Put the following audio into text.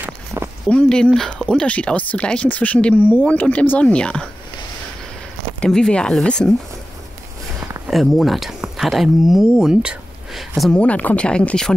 Um den Unterschied auszugleichen zwischen dem Mond und dem Sonnenjahr. Denn wie wir ja alle wissen, Monat hat ein Mond, also Monat kommt ja eigentlich von